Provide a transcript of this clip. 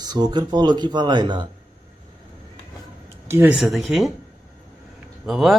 চোখের পলকই পালায় না। কি হয়েছে দেখি বাবা?